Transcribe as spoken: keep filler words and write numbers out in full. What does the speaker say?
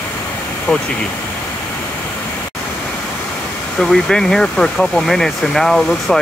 Tochigi. So we've been here for a couple minutes and now it looks like